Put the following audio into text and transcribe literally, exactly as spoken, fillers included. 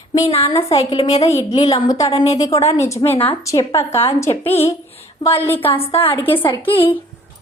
మీ నాన్న సైకిల్ మీద ఇడ్లీలు అమ్ముతాడనేది కూడా నిజమేనా, చెప్పక్క అని చెప్పి వాళ్ళు కాస్త అడిగేసరికి.